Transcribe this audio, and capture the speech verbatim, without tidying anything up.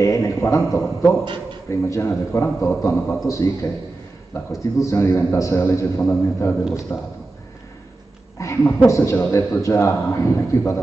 E nel quarantotto, primo gennaio del quarantotto, hanno fatto sì che la Costituzione diventasse la legge fondamentale dello Stato. Eh, ma forse ce l'ha detto già, e qui vado.